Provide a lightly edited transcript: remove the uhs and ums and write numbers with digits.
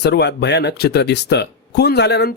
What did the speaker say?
सर्वात भयानक चित्र दिसतं. खून झाल्यानंतर.